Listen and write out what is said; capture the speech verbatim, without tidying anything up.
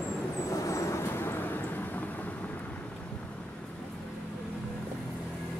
(no speech)